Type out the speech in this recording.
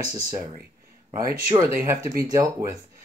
Necessary, right? Sure, they have to be dealt with.